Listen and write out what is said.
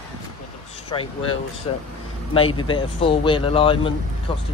With straight wheels, maybe a bit of four-wheel alignment, costing.